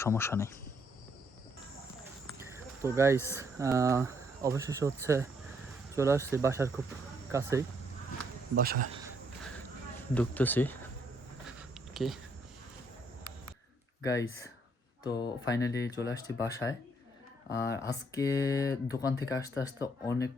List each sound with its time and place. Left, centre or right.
0.0 s speech: centre
2.4 s cricket: centre
3.3 s speech: centre
8.5 s speech: right
10.2 s speech: centre
11.4 s a sound: centre
14.0 s speech: centre